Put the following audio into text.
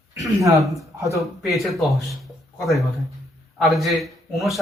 হয়তো পেয়েছে 10, কথায় কথায়। আর যে 59।